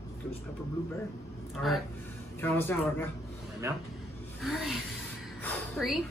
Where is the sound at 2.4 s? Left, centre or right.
Centre.